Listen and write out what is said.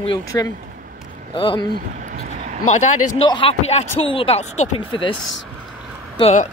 Wheel trim. My dad is not happy at all about stopping for this, but